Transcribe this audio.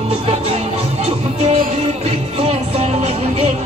झुमके भी दिखे।